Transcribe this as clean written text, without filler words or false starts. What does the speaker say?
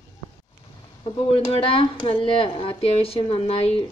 അപ്പോൾ ഉഴുന്നുവട നല്ല അത്യാവശ്യം നന്നായി.